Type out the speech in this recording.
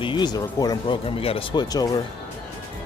To use the recording program, we got to switch over.